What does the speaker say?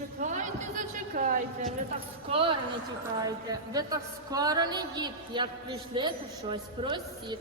Чекайте, зачекайте, ви так скоро не тікайте, ви так скоро не йдіть, як прийшли, то щось просіть.